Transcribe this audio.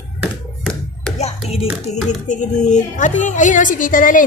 Ya, tigidig, tigidig, tigidig. Ate, ayun o, si Tita Lalaine.